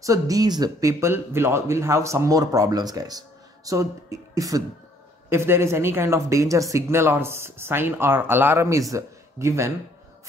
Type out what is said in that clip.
So these people will have some more problems, guys. So if there is any kind of danger signal or sign or alarm is given,